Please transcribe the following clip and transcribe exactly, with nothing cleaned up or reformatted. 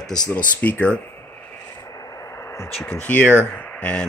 This little speaker that you can hear, and